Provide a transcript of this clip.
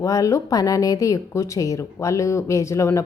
వాళ్ళు పని అనేది ఎక్కువ చేయరు. వాళ్ళు ఏజ్లో ఉన్న.